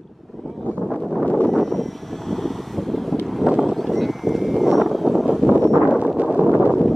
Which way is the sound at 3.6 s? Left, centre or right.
Centre.